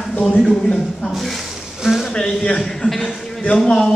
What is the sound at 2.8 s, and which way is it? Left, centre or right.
Speech, left.